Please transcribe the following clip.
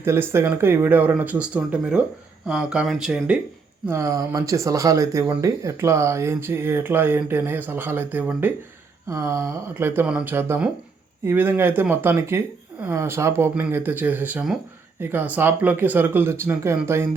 తెలిస్తే కనుక ఈ వీడియో ఎవరైనా చూస్తూ ఉంటే మీరు కామెంట్ చేయండి. మంచి సలహాలు అయితే ఇవ్వండి. ఎట్లా ఏంటి అనే సలహాలు అయితే ఇవ్వండి. అట్లయితే మనం చేద్దాము. ఈ విధంగా అయితే మొత్తానికి షాప్ ఓపెనింగ్ అయితే చేసేసాము. ఇక షాప్లోకి సరుకులు తెచ్చినాక ఎంత అయింది.